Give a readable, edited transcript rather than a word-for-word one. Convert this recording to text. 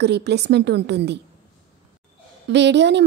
Replacement ఉంటుంది. వీడియోని.